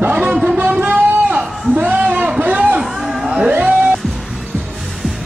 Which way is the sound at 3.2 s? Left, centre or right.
Right.